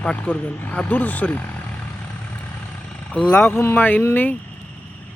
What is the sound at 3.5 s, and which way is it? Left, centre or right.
Speech, left.